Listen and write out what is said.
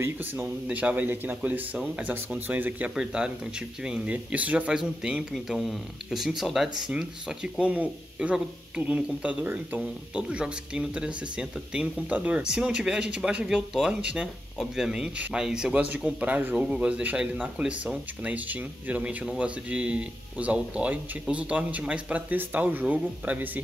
Ico, senão deixava ele aqui na coleção, mas as condições aqui apertaram, então tive que vender. Isso já faz um tempo, então eu sinto saudade sim, só que como eu jogo tudo no computador, então todos os jogos que tem no 360 tem no computador. Se não tiver, a gente baixa via o torrent, né? Obviamente, mas eu gosto de comprar jogo, eu gosto de deixar ele na coleção, tipo na Steam. Geralmente eu não gosto de usar o torrent. Eu uso o torrent mais para testar o jogo, para ver se